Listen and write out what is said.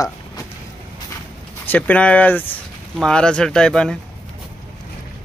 చెప్పిన మహారాష్ట్ర టైప్ అని.